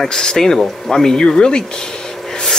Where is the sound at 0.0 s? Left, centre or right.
Centre.